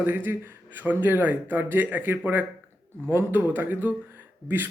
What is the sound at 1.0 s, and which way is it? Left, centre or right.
Speech, right.